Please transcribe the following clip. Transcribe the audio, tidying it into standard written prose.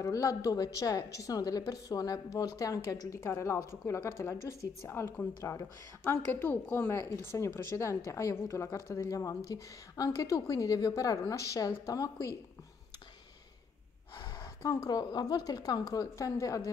Laddove ci sono delle persone volte anche a giudicare l'altro, qui la carta della giustizia al contrario. Anche tu, come il segno precedente, hai avuto la carta degli amanti, anche tu quindi devi operare una scelta, ma qui Cancro, a volte il cancro tende ad